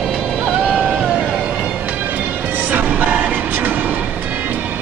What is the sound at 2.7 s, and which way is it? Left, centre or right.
Music, right.